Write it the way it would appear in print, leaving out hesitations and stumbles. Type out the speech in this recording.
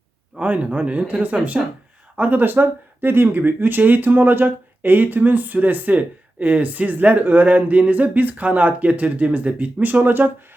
Aynen, enteresan bir şey. Arkadaşlar, dediğim gibi 3 eğitim olacak. Eğitimin süresi sizler öğrendiğinizde biz kanaat getirdiğimizde bitmiş olacak.